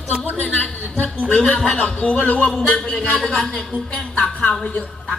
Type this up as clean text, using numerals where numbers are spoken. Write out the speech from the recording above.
สมมติเลยนะถ้ากู หรือไม่ใช่หรอกกูก็รู้ว่ามึง นั่งกิน เป็นยังไง ข้าวด้วยกันเนี่ยกูแกล้งตักข้าวให้เยอะตัก